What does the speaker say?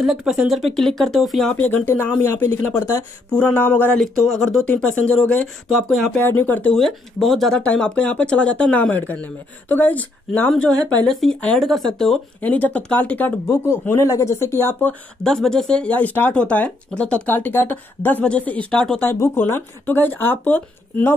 Select passenger पे click करते हो, फिर यहाँ पे एक घंटे नाम यहाँ पे लिखना पड़ता है, पूरा नाम वगैरह लिखते हो। अगर 2-3 पैसेंजर हो गए तो आपको यहाँ पे ऐड नहीं करते हुए बहुत ज़्यादा टाइम आपका यहाँ पे चला जाता है नाम ऐड करने में। तो गाइज नाम जो है पहले से ही ऐड कर सकते हो, यानी जब तत्काल टिकट बुक होने लगे, जैसे कि आप 10 बजे से या स्टार्ट होता है, मतलब तत्काल टिकट 10 बजे से स्टार्ट होता है बुक होना, तो गाइज आप 9